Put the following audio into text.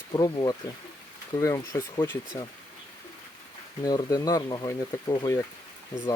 Спробувати, коли вам щось хочеться неординарного і не такого, як завжди.